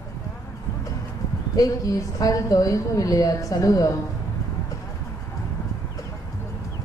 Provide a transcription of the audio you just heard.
X Alto y Movilidad Saludo.